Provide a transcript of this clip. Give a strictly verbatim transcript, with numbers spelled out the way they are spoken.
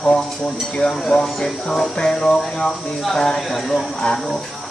ของคุณเจืองกองเป็นโซไปโลกยองดีกาจะลงอนุ